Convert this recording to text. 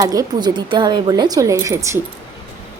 আগে পুজো দিতে হবে বলে চলে এসেছি।